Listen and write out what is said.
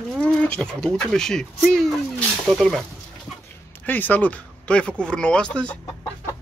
Cine a făcut ouățele și? Ui, toată lumea. Hei, salut! Tu ai făcut vreun ou astăzi?